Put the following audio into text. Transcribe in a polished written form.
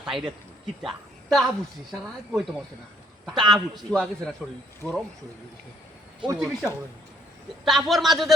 তাইরে তুই, কিতা? তাপ উঠছে, সারা রাত বইতে পারছে না। তাপ উঠছে। শুয়া গেছে না শরীর, গরম শরীর হয়ে গেছে। ও চিকিৎসা করেন। তাপর মাঝে যে